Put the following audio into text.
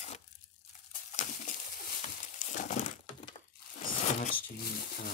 Scotch tape.